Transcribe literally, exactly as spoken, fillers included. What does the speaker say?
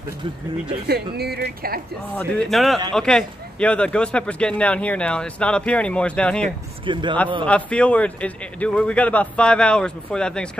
Neutered cactus. Oh, dude, no, no, okay. Yo, the ghost pepper's getting down here now. It's not up here anymore. It's down here. It's getting down low. I, I feel where it's, it, it, dude, we got about five hours before that thing's coming.